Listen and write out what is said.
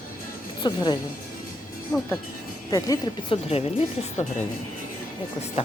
500 гривень. Ну так, 5 літрів 500 гривень, літр 100 гривень. Якось так.